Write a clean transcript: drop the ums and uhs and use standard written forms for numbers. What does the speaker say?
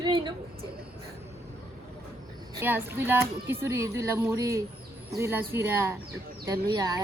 দুইলা খিচুড়ি, দুইলা মুড়ি, দুইলা চিরা লইয়া।